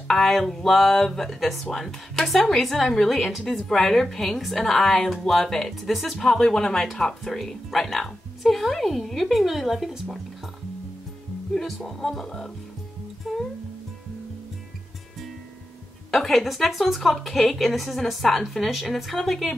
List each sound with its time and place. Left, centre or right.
0.1 s speech: centre
11.5 s speech: centre
13.2 s music: centre
16.1 s speech: centre